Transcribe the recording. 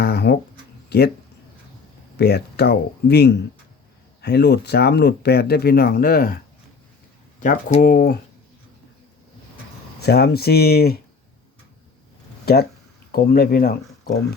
5 6 7 8 9 วิ่ง ให้รูด 3 รูด 8 เด้อพี่น้องเด้อ จับคู่ 34 จัดกลมเลยพี่น้อง กลม